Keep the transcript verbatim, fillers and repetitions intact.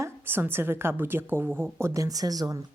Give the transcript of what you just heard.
Сонцевика будякового один сезон.